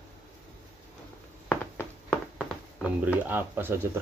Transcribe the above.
Memberi apa saja.